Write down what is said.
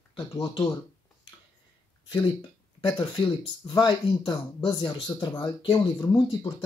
Portanto, o autor Peter Phillips vai então basear o seu trabalho, que é um livro muito importante.